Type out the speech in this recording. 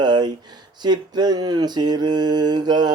சிற்றஞ்சிறுகாய்.